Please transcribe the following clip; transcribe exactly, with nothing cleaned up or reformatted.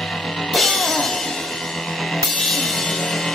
(no speech)